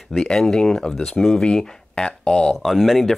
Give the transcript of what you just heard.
the ending of this movie at all on many different